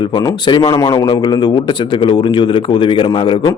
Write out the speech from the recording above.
பண்ணும். செரிமானமான உணவுகள் வந்து ஊட்டச்சத்துக்களை உறிஞ்சுவதற்கு உதவிகரமாக இருக்கும்.